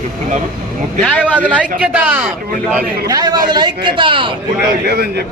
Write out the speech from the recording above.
న్యాయవాదుల ఐక్యత, న్యాయవాదుల ఐక్యత. లేదని చెప్పి.